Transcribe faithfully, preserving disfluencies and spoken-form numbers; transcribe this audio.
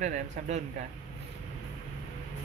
Đây để em xem đơn cái.